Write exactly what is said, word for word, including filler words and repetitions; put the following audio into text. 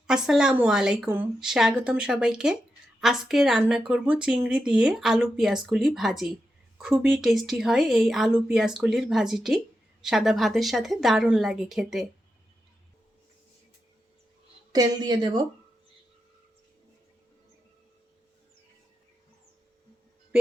আসসালামু আলাইকুম, স্বাগতম সবাইকে। আজকে রান্না করব চিংড়ি দিয়ে আলু পেঁয়াজকুলি ভাজি। খুবই টেস্টি হয় এই আলু পেঁয়াজকুলির ভাজিটি, সাদা ভাতের সাথে দারুণ লাগে খেতে। তেল দিয়ে দেব।